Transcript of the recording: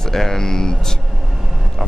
And